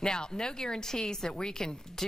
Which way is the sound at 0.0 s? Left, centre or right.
Left.